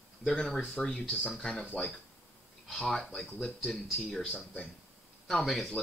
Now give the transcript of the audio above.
They're going to refer you to some kind of like hot, like Lipton tea or something. I don't think it's